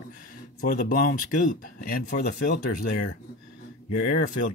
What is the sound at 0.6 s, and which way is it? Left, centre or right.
Speech, left.